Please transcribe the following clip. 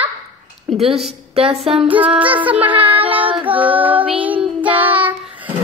దుష్ట సంహార గోవింద.